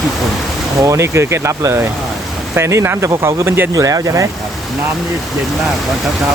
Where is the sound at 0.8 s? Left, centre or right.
Right.